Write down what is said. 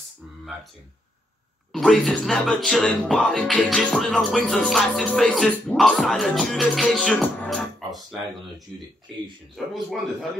Mad thing. Raises, never chilling, wild in cages, running on wings and slicing faces. Outside adjudication. I'll slide on adjudication. So I've always wondered, how do